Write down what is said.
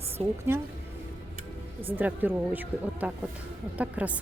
Сукня з драпіровочкою. Отак от. Отак красиво.